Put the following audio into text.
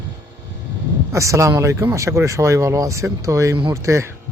আসসালামু আলাইকুম, আশা করি সবাই ভালো আছেন। তো এই মুহূর্তে